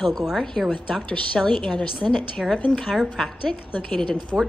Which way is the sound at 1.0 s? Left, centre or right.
Left.